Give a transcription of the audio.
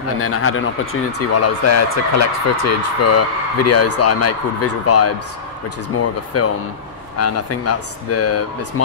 And then I had an opportunity while I was there to collect footage for videos that I make called Visual Vibes, which is more of a film. And I think it's